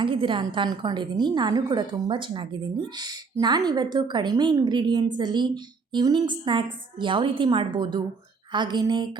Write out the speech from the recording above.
ಚೆನ್ನಾಗಿದ್ದೀರಾ ಅಂತ ಅಂದ್ಕೊಂಡಿದ್ದೀನಿ. ನಾನು ಕೂಡ ತುಂಬ ಚೆನ್ನಾಗಿದ್ದೀನಿ. ನಾನಿವತ್ತು ಕಡಿಮೆ ಇಂಗ್ರೀಡಿಯೆಂಟ್ಸಲ್ಲಿ ಈವ್ನಿಂಗ್ ಸ್ನ್ಯಾಕ್ಸ್ ಯಾವ ರೀತಿ ಮಾಡ್ಬೋದು, ಹಾಗೆಯೇ.